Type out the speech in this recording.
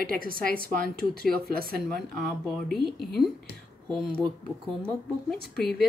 Exercise 1, 2, 3 of lesson 1, our body in homework book. Homework book means previous.